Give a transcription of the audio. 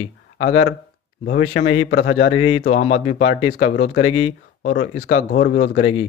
अगर भविष्य में ही प्रथा जारी रही तो आम आदमी पार्टी इसका विरोध करेगी और इसका घोर विरोध करेगी।